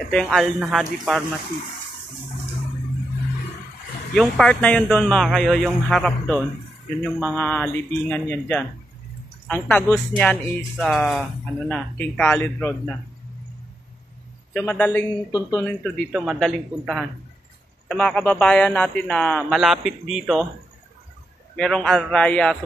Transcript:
Ito yung Al Nahdi Pharmacy. Yung part na yun doon mga kayo, yung harap doon, yun yung mga libingan yan dyan. Ang tagos niyan is ano na, King Khalid Road na. So madaling tuntunin to dito, madaling puntahan. Sa mga kababayan natin na malapit dito, merong Al Raya.